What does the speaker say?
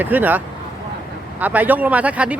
จะขึ้นเหรอ เอาไปยกลงมาสักคันนี้